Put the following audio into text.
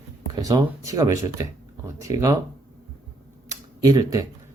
그래서 t가 몇일 때? T가 1일 때.